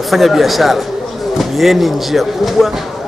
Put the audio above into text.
Fanya biashara, tumieni njia kubwa.